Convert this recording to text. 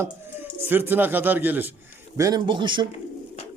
Sırtına kadar gelir. Benim bu kuşum.